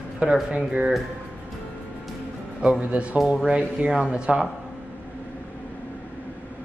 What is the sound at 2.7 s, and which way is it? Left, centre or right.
A man's voice, right.